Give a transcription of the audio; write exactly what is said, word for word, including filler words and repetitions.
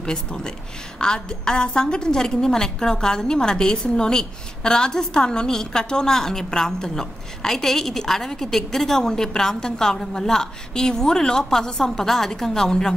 వేస్తుంది. ఆ ఆ సంఘటన జరిగింది మన ఎక్కడో కాదండి, మన దేశంలోని రాజస్థాన్లోని కటోనా అనే ప్రాంతంలో. అయితే ఇది అడవికి దగ్గరగా ఉండే ప్రాంతం కావడం వల్ల ఈ ఊరిలో పశు సంపద అధికంగా ఉండడం.